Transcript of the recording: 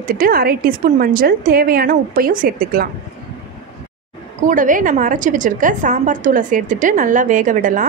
சேர்த்துட்டு அரை டீஸ்பூன் மஞ்சள், தேவையான உப்பையும் சேர்த்துக்கலாம். கூடவே நம்ம அரைச்சி வச்சுருக்க சாம்பார் தூளை சேர்த்துட்டு நல்லா வேக விடலாம்.